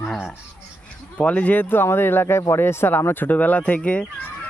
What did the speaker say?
হ্যাঁ, পলি যেহেতু আমাদের এলাকায় পরে এসছে, আর আমরা ছোটোবেলা থেকে।